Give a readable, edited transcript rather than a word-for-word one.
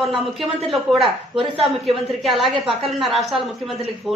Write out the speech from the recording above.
ఉన్న ముఖ్యమంత్రులు కూడా ఒరిస్సా ముఖ్యమంత్రికి అలాగే పక్కనున్న రాష్ట్రాల ముఖ్యమంత్రులకి ఫోన్.